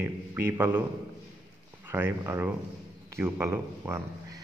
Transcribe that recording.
P পালোঁ 5 আৰু Q পালোঁ 1।